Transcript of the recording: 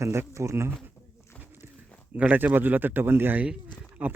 खंदक पूर्ण गडाच्या बाजूला तटबंदी आहे.